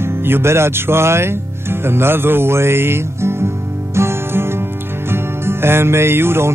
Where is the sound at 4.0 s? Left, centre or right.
Right.